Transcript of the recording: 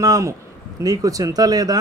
నీకు చింత లేదా?